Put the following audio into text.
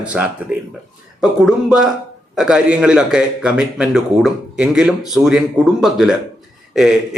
സാധ്യതയുണ്ട്. അപ്പൊ കുടുംബ കാര്യങ്ങളിലൊക്കെ കമ്മിറ്റ്മെന്റ് കൂടും. എങ്കിലും സൂര്യൻ കുടുംബത്തിൽ.